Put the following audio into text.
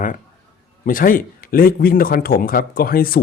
ไม่ใช่เลขวิ่งนครถมครับก็ให้